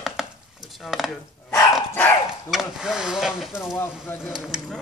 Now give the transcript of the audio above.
That sounds good. Don't want to spell you wrong. It's been a while since I did it.